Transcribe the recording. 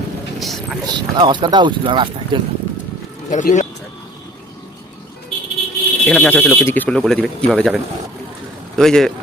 শালা অস্কার দেওয়া উচিত না রাস্তার জন্য। এখানে আপনি আশেপাশে লোককে জিজ্ঞেস করলেও বলে দিবে কীভাবে যাবেন। তো এই যে।